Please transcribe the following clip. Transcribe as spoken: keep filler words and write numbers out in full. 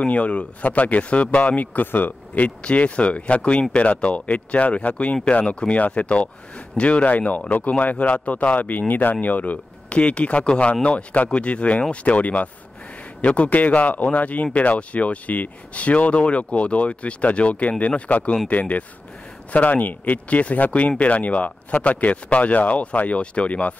による佐竹スーパーミックスエイチエスひゃくインペラとエイチアールひゃくインペラの組み合わせと、従来のろくまいフラットタービンに段による気液攪拌の比較実演をしております。翼型が同じインペラを使用し、使用動力を同一した条件での比較運転です。さらにエイチエスひゃくインペラには佐竹スパジャーを採用しております。